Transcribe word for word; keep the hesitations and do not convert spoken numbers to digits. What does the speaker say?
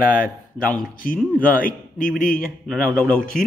Là dòng chín giê ích đê vê đê nhé, nó là đầu đầu chín.